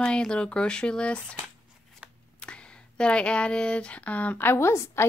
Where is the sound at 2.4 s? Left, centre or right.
Centre.